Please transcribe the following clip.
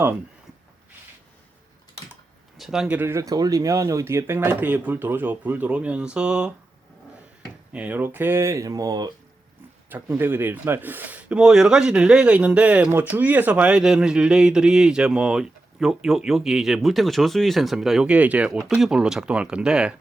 차단기를 이렇게 올리면 여기 뒤에 백라이트에 불 들어오죠. 불 들어오면서 예, 이렇게 이제 뭐 작동되게 되어 있습니다. 뭐 여러 가지 릴레이가 있는데 뭐 주위에서 봐야 되는 릴레이들이 이제 뭐 여기 이제 물탱크 저수위 센서입니다. 요게 이제 오뚜기 불로 작동할 건데.